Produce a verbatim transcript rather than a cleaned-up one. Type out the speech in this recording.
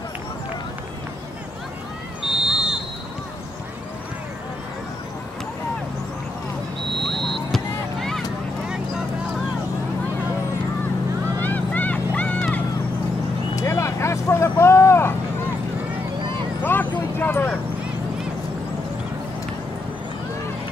Kayla, ask for the ball. Talk to each other.